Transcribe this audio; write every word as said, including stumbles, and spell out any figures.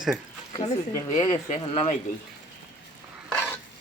খিচুড়িটা হয়ে গেছে, এখন নামাই দিই।